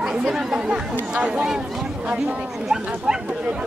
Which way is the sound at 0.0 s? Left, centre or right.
Centre.